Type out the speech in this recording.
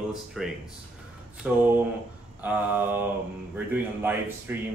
Strings. So we're doing a live stream.